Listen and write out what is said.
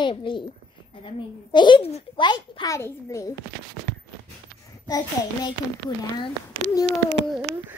Blue. That means Wait, his white part is blue. Okay, make him pull down. No.